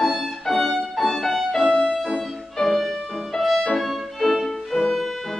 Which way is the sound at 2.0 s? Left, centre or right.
Centre.